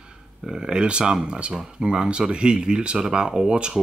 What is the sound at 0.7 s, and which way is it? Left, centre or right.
Speech, right.